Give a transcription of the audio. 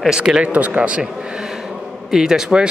Esqueletos casi. Y después